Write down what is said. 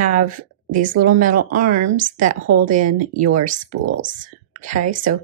Have these little metal arms that hold in your spools. Okay, so